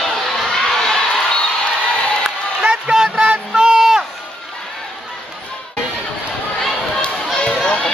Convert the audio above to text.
Let's go, Transpo!